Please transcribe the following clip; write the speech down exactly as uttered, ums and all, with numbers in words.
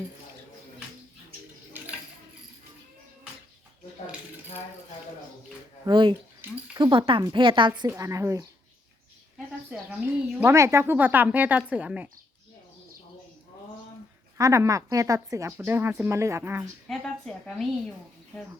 เฮ้ย คือบ่ต่ำเพตัดเสือนะเฮ้ย แค่ตัดเสือก็มีอยู่ บ่แม่เจ้าคือบ่ต่ำเพตัดเสือแม่ เฮาดำมักเพตัดเสือผู้เด้อเฮาสิมาเลือกเอา แค่ตัดเสือก็มีอยู่เทิง